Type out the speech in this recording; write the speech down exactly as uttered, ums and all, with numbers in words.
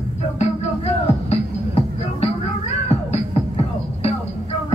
No, no, no, no. No, no, no, no. No, no, no.